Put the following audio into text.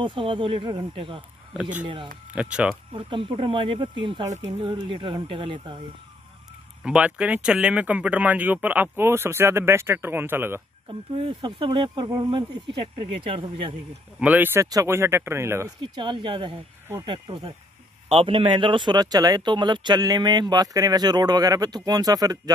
2-2.25 litre घंटे का diesel ले रहा है। अच्छा। और कंप्यूटर मांझे पे 3-3.5 लीटर घंटे का लेता है। बात करें चलने में कंप्यूटर मांझे के ऊपर आपको सबसे ज्यादा बेस्ट ट्रैक्टर कौन सा लगा? कंप्यूटर सबसे बढ़िया परफॉर्मेंस इसी ट्रैक्टर की है, 485 की। मतलब इससे अच्छा कोई सा ट्रैक्टर नहीं लगा? इसकी चाल ज़्यादा है और ट्रैक्टर से। आपने महिंद्रा और स्वराज चलाए तो मतलब चलने में बात करें वैसे रोड वगैरह पे तो कौन सा फिर?